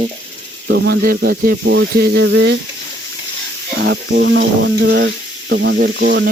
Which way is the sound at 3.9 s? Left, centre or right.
Right.